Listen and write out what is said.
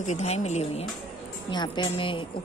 सुविधाएं मिली हुई हैं। यहाँ पे हमें।